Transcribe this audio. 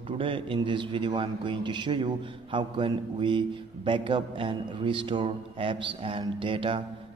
Today in this video I'm going to show you how can we backup and restore apps and data.